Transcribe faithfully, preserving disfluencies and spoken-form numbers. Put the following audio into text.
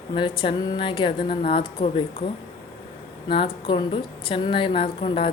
ಆಮೇಲೆ ಚೆನ್ನಾಗಿ ಅದನ್ನು ನಾದ್ಕೋಬೇಕು. ನಾದ್ಕೊಂಡು ಚೆನ್ನಾಗಿ ನಾದ್ಕೊಂಡು.